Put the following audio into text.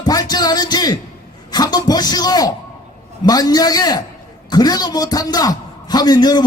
발전하는지 한번 보시고 만약에 그래도 못한다 하면 여러분.